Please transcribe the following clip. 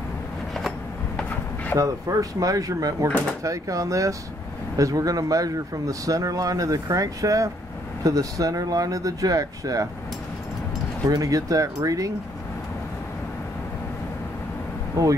Now the first measurement we're going to take on this is we're going to measure from the center line of the crankshaft to the center line of the jackshaft. We're going to get that reading. We'll